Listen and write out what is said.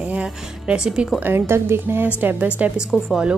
है। रेसिपी को एंड तक देखना है, step by step इसको फॉलो।